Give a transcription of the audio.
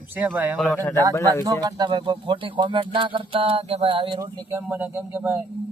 છે ભાઈ, પરોઠા ટાઈપ બનાવી છે. ન કરતા ભાઈ, કોઈ ખોટી કોમેન્ટ ના કરતા કે ભાઈ આવી રોટલી કેમ બને, કેમ કે ભાઈ.